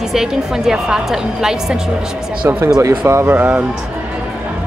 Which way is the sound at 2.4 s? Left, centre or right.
Right.